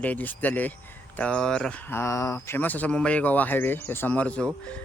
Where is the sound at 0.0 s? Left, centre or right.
Centre.